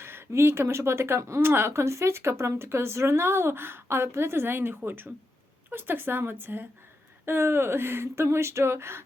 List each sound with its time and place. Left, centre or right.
0.0 s speech: right